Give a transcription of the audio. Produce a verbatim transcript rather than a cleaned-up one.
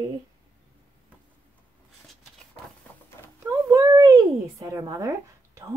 Don't worry, said her mother. Don't